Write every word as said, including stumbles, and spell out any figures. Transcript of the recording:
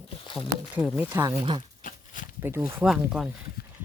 ผมคือไม่ทางมา ไปดูฟางก่อน